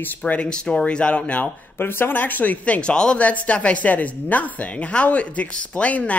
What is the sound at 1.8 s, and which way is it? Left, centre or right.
Speech, left.